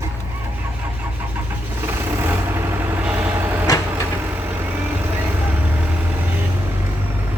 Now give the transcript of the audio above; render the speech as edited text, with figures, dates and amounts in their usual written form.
(no speech)